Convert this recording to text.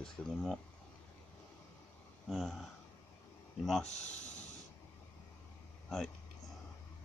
ですけども、います。はい。